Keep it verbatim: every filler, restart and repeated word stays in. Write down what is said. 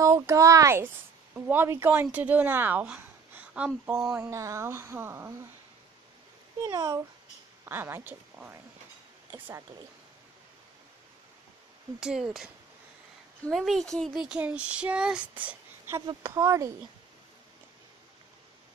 So guys, what are we going to do now? I'm boring now, huh? You know, I'm actually boring. Exactly. Dude, maybe we can just have a party.